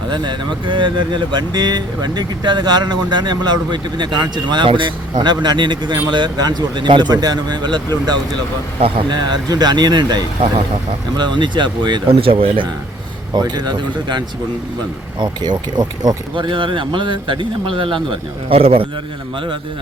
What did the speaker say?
അതന്നെ നമുക്ക് എന്താ പറഞ്ഞാൽ വണ്ടി കിട്ടാത്ത കാരണം കൊണ്ടാണ് നമ്മൾ അവിടെ പോയിട്ട് പിന്നെ കാണിച്ചത്. മനാപ്പിന്റെ അനിയനൊക്കെ നമ്മൾ കാണിച്ചു കൊടുത്തത്. നമ്മൾ വണ്ടി വെള്ളത്തിലുണ്ടാവും ചിലപ്പോൾ. പിന്നെ അർജുന്റെ അനിയനുണ്ടായി, നമ്മൾ ഒന്നിച്ചാ പോയത്. ഒന്നിച്ചാ പോയല്ലേ? പോയിട്ട് അതുകൊണ്ട് കാണിച്ചു കൊണ്ട് വന്നു. Okay okay okay okay. പറഞ്ഞത് നമ്മളത് തടി നമ്മളതല്ലാന്ന് പറഞ്ഞു. അവരുടെ പറഞ്ഞു. നമ്മൾ അത്.